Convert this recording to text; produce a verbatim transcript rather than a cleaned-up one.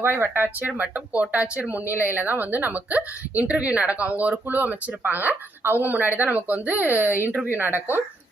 வருவாய் வட்டாட்சியர் மற்றும் கோட்டாட்சியர் முன்னிலையில தான் வந்து நமக்கு இன்டர்வியூ நடக்கும். அவங்க ஒரு குழு அமைச்சிருப்பாங்க. அவங்க முன்னாடி தான் நமக்கு வந்து இன்டர்வியூ நடக்கும்.